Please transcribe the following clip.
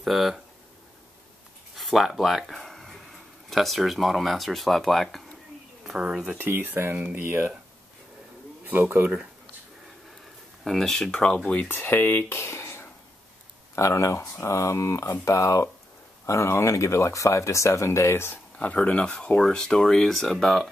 The flat black, Testors Model Masters flat black for the teeth and the vocoder. And this should probably take, I don't know, about, I don't know, I'm gonna give it like 5 to 7 days. I've heard enough horror stories about